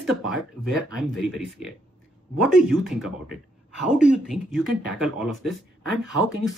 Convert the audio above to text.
The part where I'm very, very scared. What do you think about it? How do you think you can tackle all of this, and how can you